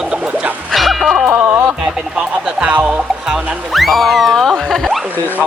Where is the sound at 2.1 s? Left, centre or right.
Centre.